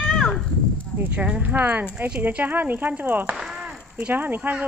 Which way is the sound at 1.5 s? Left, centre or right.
Right.